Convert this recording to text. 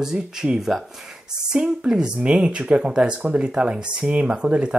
Positiva. Simplesmente o que acontece quando ele está lá em cima, quando ele está